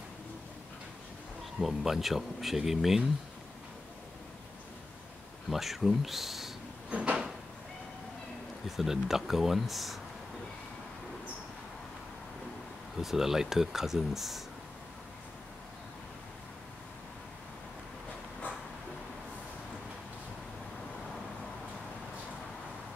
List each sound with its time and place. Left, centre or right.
1.6 s speech: centre
5.5 s speech: centre
6.9 s drawer open or close: right
8.6 s speech: centre
13.0 s speech: centre